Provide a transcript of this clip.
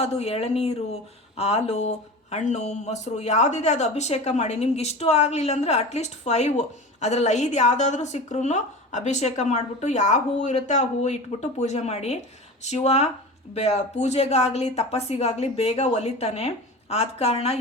ಅದು ಎಳನೀರು, ಹಾಲು, ಹಣ್ಣು, ಮೊಸರು ಯಾವುದಿದೆ ಅದು ಅಭಿಷೇಕ ಮಾಡಿ. ನಿಮ್ಗೆ ಇಷ್ಟು ಆಗಲಿಲ್ಲ ಅಂದರೆ ಅಟ್ಲೀಸ್ಟ್ 5, ಅದರಲ್ಲಿ 5 ಯಾವುದಾದ್ರೂ ಸಿಕ್ಕರೂ ಅಭಿಷೇಕ ಮಾಡಿಬಿಟ್ಟು ಯಾವ ಹೂವು ಇರುತ್ತೆ ಆ ಹೂವು ಇಟ್ಬಿಟ್ಟು ಪೂಜೆ ಮಾಡಿ. ಶಿವ ಪೂಜೆಗಾಗಲಿ ತಪಸ್ಸಿಗಾಗಲಿ ಬೇಗ ಒಲಿತಾನೆ. ಆದ ಕಾರಣ.